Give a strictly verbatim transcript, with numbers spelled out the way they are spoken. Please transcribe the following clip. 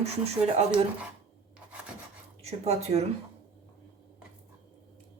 Şunu şöyle alıyorum. Çöpe atıyorum.